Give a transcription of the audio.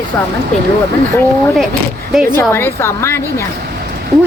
ซ่อมมันเป็นโลดมัน โอ้ ได้ซ่อม เดี๋ยวนี้ข้อยได้ซ่อมมาดิเนี่ย อุ้